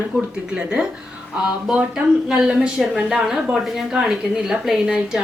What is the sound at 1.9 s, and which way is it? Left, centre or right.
A woman's voice, centre.